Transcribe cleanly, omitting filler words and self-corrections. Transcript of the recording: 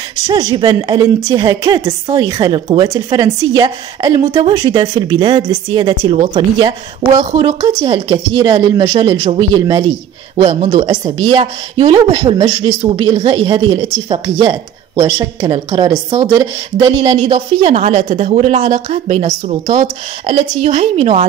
شاجبا الانتهاكات الصارخة للقوات الفرنسية المتواجدة في البلاد للسيادة الوطنية وخروقاتها الكثيرة للمجال الجوي المالي. ومنذ أسابيع يلوح المجلس بإلغاء هذه الاتفاقيات، وشكل القرار الصادر دليلا إضافيا على تدهور العلاقات بين السلطات التي يهيمن.